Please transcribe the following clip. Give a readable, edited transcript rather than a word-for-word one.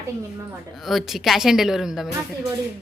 Minimum order. వచ్చి cash on delivery ఉందా మీ దగ్గర?